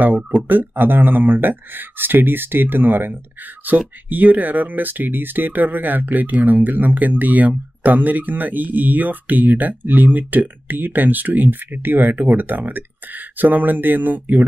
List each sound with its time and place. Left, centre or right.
0.4 s speech: right